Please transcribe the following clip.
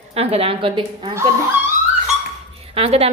ଆଁ କରିଦେ, ଆଁ କରିଦେ, ଆଁ କରିଦେ, ଆଁ କରିଦେ।